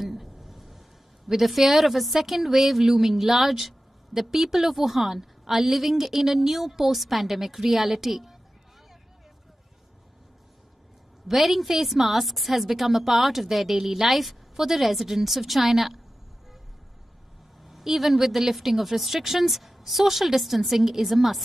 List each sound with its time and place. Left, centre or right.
0.0 s a woman's voice: centre
11.2 s a woman's voice: centre
17.6 s a woman's voice: centre